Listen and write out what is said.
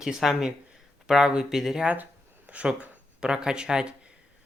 Ті самі вправи підряд, щоб прокачати.